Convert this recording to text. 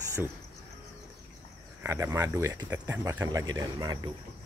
Ada madu ya, kita tambahkan lagi dengan madu.